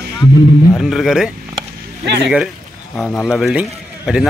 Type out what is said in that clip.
அருண் இருக்காரு, அடிச்சிருக்காரு. நல்ல பில்டிங். பட்.